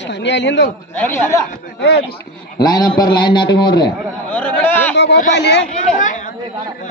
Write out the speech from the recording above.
ನೀ ಅಲ್ಲಿ ಹಿಂದೆ. Line number line ನಾಟಕ ನೋಡ್ರಿ. ಹೋಗಪ್ಪ ಅಲ್ಲಿ.